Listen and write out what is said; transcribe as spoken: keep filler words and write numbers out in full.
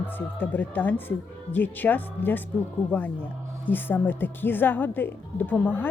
Та британців є час для спілкування, і саме такі заходи допомагають.